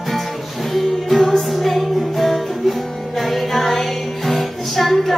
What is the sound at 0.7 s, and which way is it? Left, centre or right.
Music, centre.